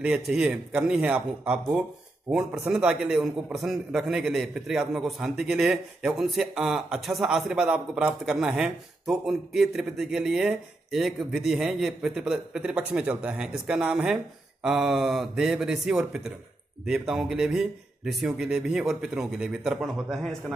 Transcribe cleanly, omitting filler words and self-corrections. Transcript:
लिए चाहिए, करनी है आपको पूर्ण प्रसन्नता के लिए, उनको प्रसन्न रखने के लिए, पितृ आत्मा को शांति के लिए, या उनसे अच्छा सा आशीर्वाद आपको प्राप्त करना है, तो उनकी तृप्ति के लिए एक विधि है। ये पितृपक्ष में चलता है। इसका नाम है देव, ऋषि और पितृ। देवताओं के लिए भी, ऋषियों के लिए भी और पितरों के लिए भी तर्पण होता है। इसका नाम।